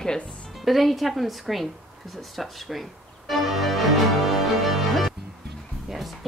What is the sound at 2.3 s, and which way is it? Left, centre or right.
Music, centre.